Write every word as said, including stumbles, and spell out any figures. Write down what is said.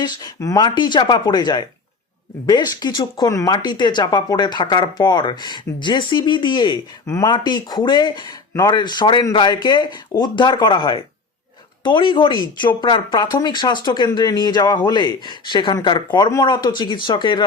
মাটি চাপা পড়ে যায়। বেশ কিছুক্ষণ মাটিতে চাপা পড়ে থাকার পর জেসিবি দিয়ে মাটি খুঁড়ে নরে সরেন রায়কে উদ্ধার করা হয়। তড়িঘড়ি চোপড়ার প্রাথমিক স্বাস্থ্যকেন্দ্রে নিয়ে যাওয়া হলে সেখানকার কর্মরত চিকিৎসকেরা।